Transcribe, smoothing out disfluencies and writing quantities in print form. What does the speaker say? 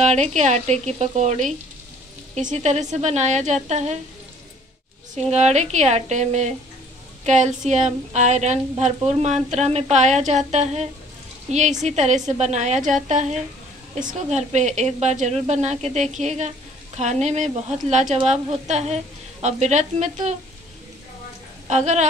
सिंगाड़े के आटे की पकौड़ी इसी तरह से बनाया जाता है। सिंगाड़े के आटे में कैल्शियम, आयरन भरपूर मात्रा में पाया जाता है। ये इसी तरह से बनाया जाता है। इसको घर पे एक बार ज़रूर बना के देखिएगा, खाने में बहुत लाजवाब होता है। और व्रत में तो अगर।